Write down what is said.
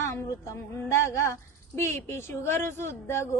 అమృతముండగా BP sugar శుద్ధ.